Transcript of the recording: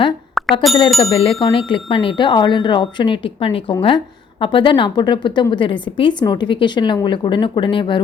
பக்கத்தில் இருக்க பெல் ஐக்கானை கிளிக் பண்ணிவிட்டு ஆல்ன்ற ஆப்ஷனை டிக் பண்ணிக்கோங்க. அப்போ தான் நான் போடுற புத்தம் புது ரெசிபீஸ் நோட்டிஃபிகேஷனில் உங்களுக்கு உடனுக்குடனே வரும்.